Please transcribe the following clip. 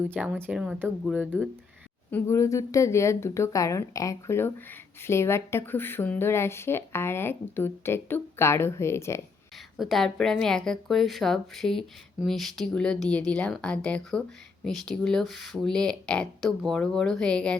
2 চামচের মতো গুঁড়ো দুধ। গুঁড়ো দুধটা দেওয়ার দুটো কারণ, এক হলো ফ্লেভারটা খুব সুন্দর আসে, আর এক দুধটা একটু গাঢ় হয়ে যায়। ও তারপরে আমি এক এক করে সব সেই মিষ্টিগুলো দিয়ে দিলাম। আর দেখো মিষ্টিগুলো ফুলে এত বড় বড় হয়ে গেছে।